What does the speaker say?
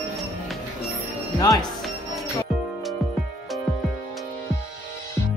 Nice.